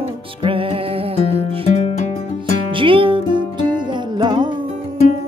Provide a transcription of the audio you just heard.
Scratch. Jimmy do that long.